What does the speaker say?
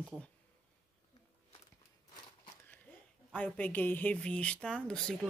Aí eu peguei revista do ciclo.